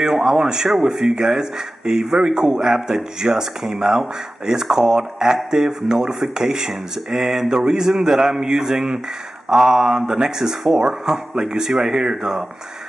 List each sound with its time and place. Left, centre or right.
0.0 s speech: centre
11.8 s speech: right
12.1 s speech: centre